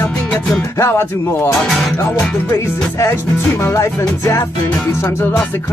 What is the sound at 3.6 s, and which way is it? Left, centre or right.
Music, left.